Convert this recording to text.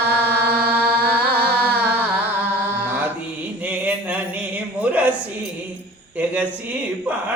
నాది నేనని మురసి ఎగసి.